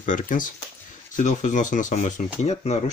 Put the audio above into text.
Перкинс. Следов износа на самой сумке нет, на ручке.